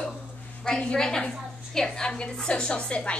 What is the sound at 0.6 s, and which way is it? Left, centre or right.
A woman's voice, centre.